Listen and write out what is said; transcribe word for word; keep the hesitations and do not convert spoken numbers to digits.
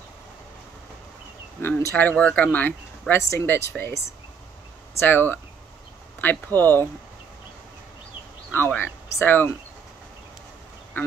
I'm gonna try to work on my resting bitch face. So I pull. All right. So I'm